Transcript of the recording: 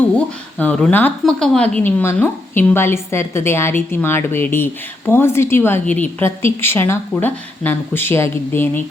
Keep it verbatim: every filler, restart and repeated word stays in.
ಋಣಾತ್ಮಕವಾಗಿ ನಿಮ್ಮನ್ನು ಹಿಂಬಾಲಿಸ್ತಾ ಇರ್ತದೆ. ಆ ರೀತಿ ಮಾಡಬೇಡಿ, ಪಾಸಿಟಿವ್ ಆಗಿರಿ. ಪ್ರತಿ ಕ್ಷಣ ಕೂಡ ನಾನು ಖುಷಿಯಾಗಿದ್ದೇನೆ.